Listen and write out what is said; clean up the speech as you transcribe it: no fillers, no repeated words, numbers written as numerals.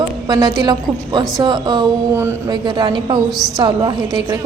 पण तिला खूप असं ऊन वगैरे आणि पाऊस चालू आहे. तर इकडे.